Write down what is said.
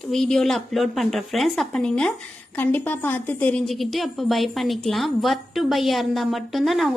வீடியோவில் அப்லோட் பண்ணுறேன் ஃப்ரெண்ட்ஸ். அப்போ நீங்கள் கண்டிப்பாக பார்த்து தெரிஞ்சுக்கிட்டு அப்போ பை பண்ணிக்கலாம். ஒர்த் டு பையாக இருந்தால் மட்டும்தான் நான்.